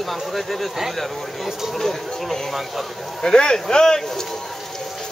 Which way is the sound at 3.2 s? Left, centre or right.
Left.